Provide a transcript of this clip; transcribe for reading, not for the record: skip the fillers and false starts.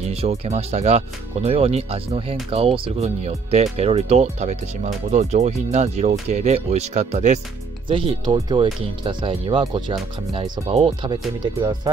印象を受けましたが、このように味の変化をすることによってペロリと食べてしまうほど上品な二郎系で美味しかったです。ぜひ東京駅に来た際にはこちらの雷そばを食べてみてください。